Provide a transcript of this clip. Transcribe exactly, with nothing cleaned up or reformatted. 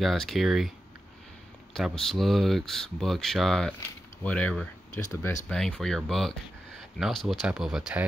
Guys carry, type of slugs, buckshot, whatever. Just the best bang for your buck. And also what type of attachment.